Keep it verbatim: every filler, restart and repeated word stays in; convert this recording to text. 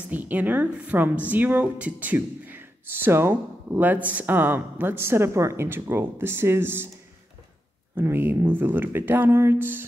The inner from zero to two. So let's, um, let's set up our integral. This is when we move a little bit downwards.